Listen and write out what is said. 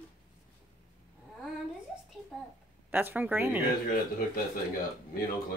Does this tape up? That's from Granny. You guys are gonna have to hook that thing up. Me and Uncle.